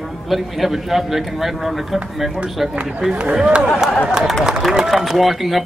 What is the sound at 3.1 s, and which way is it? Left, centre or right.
Speech, right.